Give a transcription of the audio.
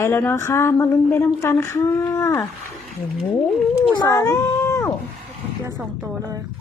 แล้วเนาะค่ะ มาลุ้นไปนำกันค่ะ โอ้โห มาแล้ว เจอสองตัวเลย